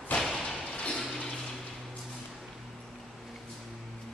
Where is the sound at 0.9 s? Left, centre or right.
Centre.